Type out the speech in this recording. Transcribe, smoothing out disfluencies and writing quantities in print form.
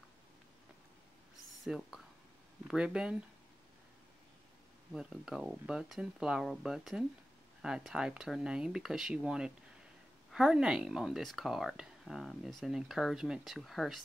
Silk ribbon with a gold button, flower button. I typed her name because she wanted her name on this card. It's an encouragement to her.